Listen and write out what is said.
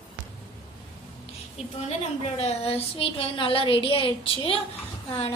இப்போ வந்து நம்மளோட ஸ்வீட் வந்து நல்லா ரெடி ஆயிடுச்சு.